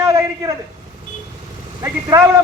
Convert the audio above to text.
இருக்கிறது. இன்னைக்கு திராவிட.